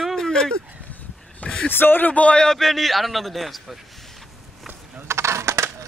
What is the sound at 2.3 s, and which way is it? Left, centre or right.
Speech, centre.